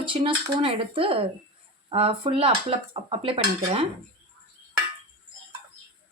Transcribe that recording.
சின்ன ஸ்பூனை எடுத்து ஃபுல்லாக அப்ளை பண்ணிக்கிறேன்.